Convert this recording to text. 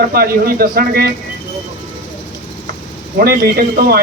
بھاجی ہنی دسن گے، ہنے میٹنگ توں۔